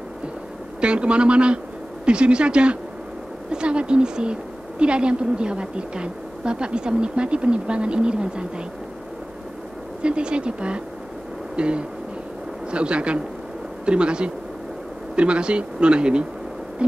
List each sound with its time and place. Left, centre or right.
0.7 s a woman's voice: right
10.0 s a woman's voice: right
11.5 s music: right
12.7 s a woman's voice: right